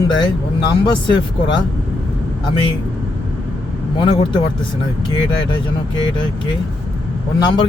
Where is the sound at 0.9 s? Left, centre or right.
Centre.